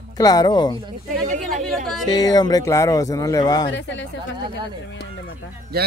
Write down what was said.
Claro. Sí, hombre, claro, eso no le va. Pero ese le hace falta que lo terminen de matar.